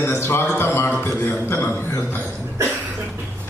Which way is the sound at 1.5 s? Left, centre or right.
Left.